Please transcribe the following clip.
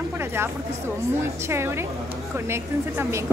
Por allá porque estuvo muy chévere. Conéctense también.